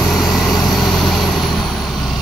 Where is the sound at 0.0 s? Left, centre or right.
Centre.